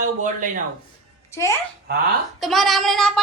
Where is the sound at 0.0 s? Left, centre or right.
Centre.